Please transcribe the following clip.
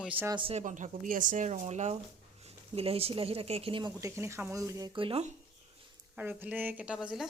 মৰিচা আছে, বন্ধাকবি আছে, ৰঙালাও, বিলাহী চিলাহী, তাকে এইখিনি মই গোটেইখিনি সামৰি উলিয়াই কৰি লওঁ। আৰু এইফালে কেইটা বাজিলে?